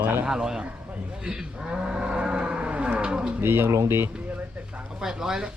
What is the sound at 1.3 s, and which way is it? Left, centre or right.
Cattle, centre.